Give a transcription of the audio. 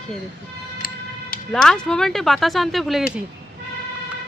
খেয়ে দেখি। লাস্ট মোমেন্টে বাতাস আনতে ভুলে গেছি।